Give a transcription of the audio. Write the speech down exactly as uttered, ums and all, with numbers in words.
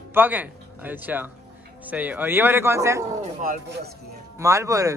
पग हैं। अच्छा सही है। और ये वाले कौन से हैं? ये मालपुर की है। मालपुर।